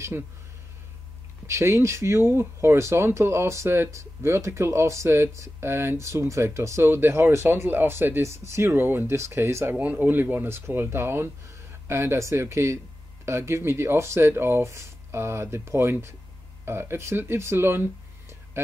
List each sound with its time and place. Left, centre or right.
1.5 s speech: right
9.8 s speech: right